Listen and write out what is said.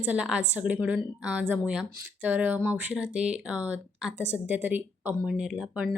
चला आज सगळे मिळून जमूया. तर मावशी राहते आता सध्या तरी अंमळनेरला, पण.